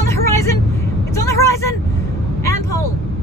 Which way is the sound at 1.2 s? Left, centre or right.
Centre.